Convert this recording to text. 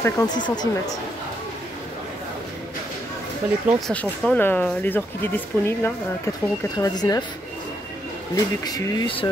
56 cm. Les plantes, ça change pas. On a les orchidées disponibles là, à 4,99 €. Les buxus,